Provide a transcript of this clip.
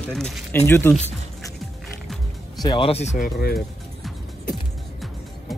En YouTube. Sí, ahora sí se ve re.